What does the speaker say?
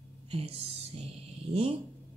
e 6.